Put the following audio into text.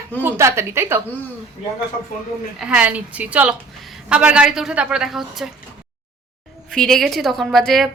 খুব তাড়াতাড়ি, তাই তো? প্রিয়াঙ্কা সব ফোন টোন। হ্যাঁ নিচ্ছি, চলো আবার গাড়িতে উঠে তারপরে দেখা হচ্ছে। ফিরে গেছি তখন বাজে।